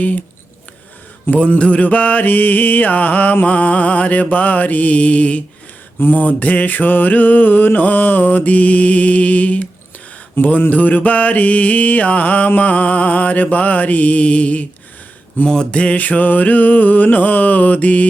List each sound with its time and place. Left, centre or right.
0.0 s mantra: left
1.5 s mantra: left
3.4 s mantra: left
6.0 s mantra: left
6.2 s mantra: left
10.4 s a sound: left
10.7 s mantra: left
16.0 s mantra: left